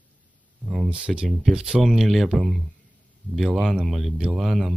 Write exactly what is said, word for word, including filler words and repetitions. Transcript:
Он с этим певцом нелепым, Биланом или Биланом.